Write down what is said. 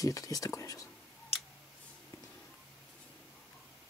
Тут есть такое сейчас.